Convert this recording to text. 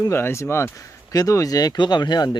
정도는 아니지만 그래도 이제 교감을 해야 하는데.